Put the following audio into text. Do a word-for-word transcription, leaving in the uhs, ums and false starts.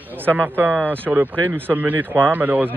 Saint-Martin-sur-le-Pré, nous sommes menés trois un malheureusement.